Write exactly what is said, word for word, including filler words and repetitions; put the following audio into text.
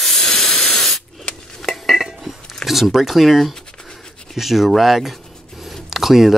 Get some brake cleaner, just use a rag, clean it